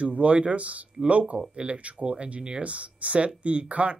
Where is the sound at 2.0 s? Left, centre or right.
Right.